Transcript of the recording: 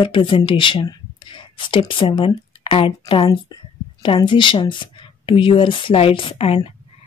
Presentation. Step 7. Add transitions to your slides and